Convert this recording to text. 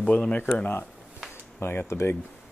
Boilermaker or not. But I got the big